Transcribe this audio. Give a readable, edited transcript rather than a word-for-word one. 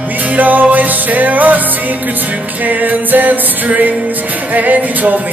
We'd always share our secrets through cans and strings, and you told me.